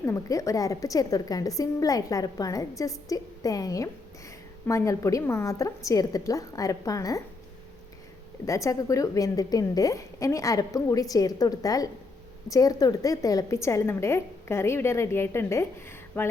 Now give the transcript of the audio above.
നമുക്ക് ഒരു അരപ്പ് ചേർത്ത് കൊടുക്കാനുണ്ട്. സിമ്പിളായിട്ടുള്ള അരപ്പാണ്. ജസ്റ്റ് തേങ്ങയും മഞ്ഞൾപ്പൊടിയും മാത്രം ചേർത്തിട്ടുള്ള അരപ്പാണ്. ഇതാ ചക്കക്കുരു വെന്തിട്ടുണ്ട്. ഇനി അരപ്പും കൂടി ചേർത്ത് കൊടുത്ത് തിളപ്പിച്ചാൽ നമ്മുടെ കറി ഇവിടെ റെഡി ആയിട്ടുണ്ട്.